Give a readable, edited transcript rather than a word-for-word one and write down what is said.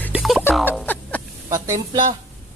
Patimpla.